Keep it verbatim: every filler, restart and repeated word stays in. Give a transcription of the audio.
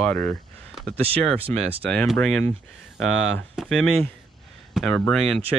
Water that the sheriff's missed. I am bringing uh, Fimmy, and we're bringing Chase.